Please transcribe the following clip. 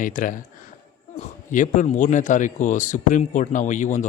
ಸ್ನೇಹಿತರೆ, ಏಪ್ರಿಲ್ 3ನೇ ತಾರೀಕು ಸುಪ್ರೀಂ ಕೋರ್ಟ್ನ ಈ ಒಂದು.